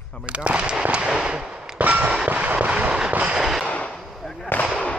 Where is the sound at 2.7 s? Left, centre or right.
Right.